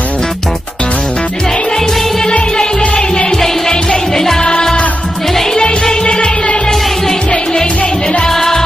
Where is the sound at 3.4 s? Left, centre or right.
Centre.